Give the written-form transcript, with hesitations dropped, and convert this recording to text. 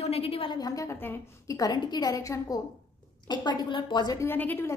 और नेगेटिव वाला भी। हम क्या करते हैं कि करंट की डायरेक्शन को एक पर्टिकुलर पॉजिटिव या नेगेटिव।